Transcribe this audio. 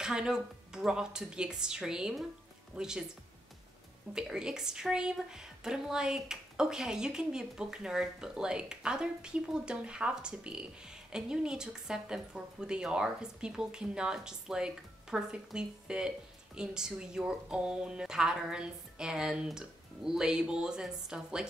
Kind of brought to the extreme, which is very extreme, but I'm like, okay, you can be a book nerd, but like other people don't have to be, and you need to accept them for who they are, because people cannot just like perfectly fit into your own patterns and labels and stuff. Like,